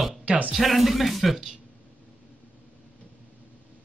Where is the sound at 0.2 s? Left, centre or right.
Right.